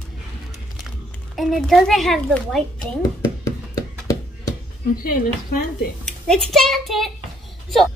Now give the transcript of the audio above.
And it doesn't have the white thing. Okay, let's plant it. Let's plant it. So.